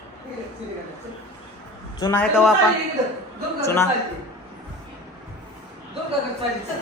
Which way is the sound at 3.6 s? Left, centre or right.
Centre.